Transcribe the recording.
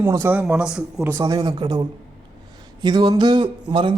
3% மனசு, 1% கடவுள். இது வந்து மறைந்து.